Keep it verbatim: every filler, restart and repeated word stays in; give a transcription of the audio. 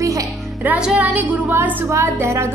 है। राजा रानी गुरुवार सुबह देहरादून।